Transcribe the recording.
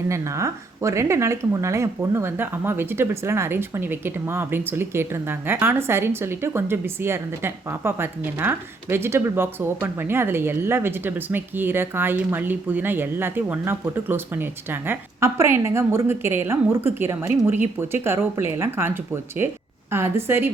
என்னென்னா, ஒரு 2 நாளைக்கு முன்னால் என் பொண்ணு வந்து, அம்மா வெஜிடபிள்ஸ்லாம் நான் அரேஞ்ச் பண்ணி வைக்கட்டுமா அப்படின்னு சொல்லி கேட்டிருந்தாங்க. நானும் சரின்னு சொல்லிட்டு கொஞ்சம் பிஸியாக இருந்துட்டேன். பாப்பா பார்த்தீங்கன்னா vegetable box open பண்ணி அதில் எல்லா வெஜிடபிள்ஸுமே கீரை, காய், மல்லி, புதினா எல்லாத்தையும் ஒன்றா போட்டு க்ளோஸ் பண்ணி வச்சுட்டாங்க. அப்புறம் என்னங்க, முருங்கைக்கீரையெல்லாம் முறுக்கு கீரை மாதிரி முருகி போச்சு, கருவேப்பிலையெல்லாம் காஞ்சு போச்சு. அது சரி.